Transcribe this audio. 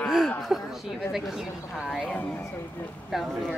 She was a cutie pie and fell here.